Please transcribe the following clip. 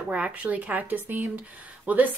Were actually cactus themed. Well, this